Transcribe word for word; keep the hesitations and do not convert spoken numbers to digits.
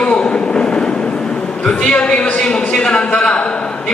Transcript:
ನೀವು ದ್ವಿತೀಯ P U C ಮುಗಿಸಿದ ನಂತರ.